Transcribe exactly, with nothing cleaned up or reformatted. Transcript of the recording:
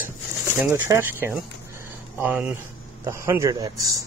In the trash can on the hundred X.